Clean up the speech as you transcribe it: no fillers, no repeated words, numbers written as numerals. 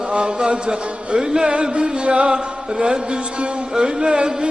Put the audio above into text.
Ağaca. Öyle bir yare düştüm, öyle bir.